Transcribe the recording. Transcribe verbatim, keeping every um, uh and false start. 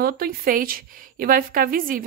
Outro enfeite e vai ficar visível.